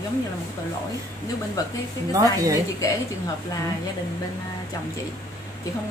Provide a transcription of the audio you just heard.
Giống như là một cái tội lỗi nếu bên vực cái sai. Như chị kể cái trường hợp là gia đình bên chồng chị không.